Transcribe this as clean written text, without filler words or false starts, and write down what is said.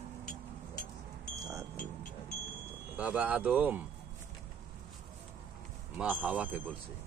বাবা আদম মা হাওয়াকে বলছে।